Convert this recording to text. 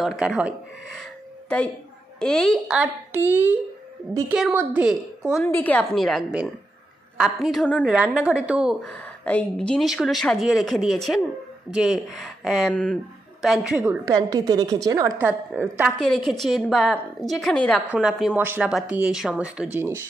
দরকার হয়। তাই এই 8টি দিকের মধ্যে কোন দিকে আপনি রাখবেন? আপনি ধরুন রান্নাঘরে তো এই জিনিসগুলো সাজিয়ে রেখে দিয়েছেন, যে প্যান্ট্রিতে রেখেছেন, অর্থাৎ তাকে রেখেছেন বা যেখানেই রাখুন আপনি মশলাপাতি এই সমস্ত জিনিস।